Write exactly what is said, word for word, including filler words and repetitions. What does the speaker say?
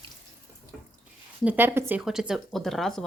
Не терпиться і хочеться одразу.